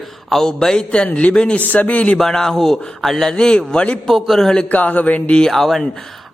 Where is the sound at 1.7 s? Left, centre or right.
Left.